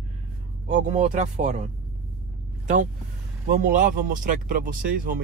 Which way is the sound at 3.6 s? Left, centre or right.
Right.